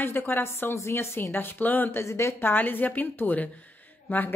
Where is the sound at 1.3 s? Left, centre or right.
Left.